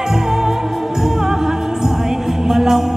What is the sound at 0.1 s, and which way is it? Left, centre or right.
Music, centre.